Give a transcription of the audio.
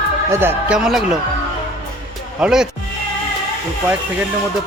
এই দেখ কেমন লাগলো, ভালো লেগেছে? তো কয়েক সেকেন্ডের মধ্যে।